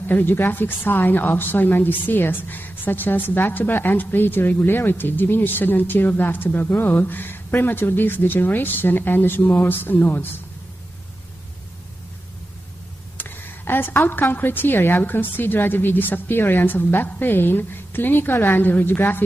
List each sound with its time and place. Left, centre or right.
0.0 s a woman's voice: left
13.2 s a woman's voice: left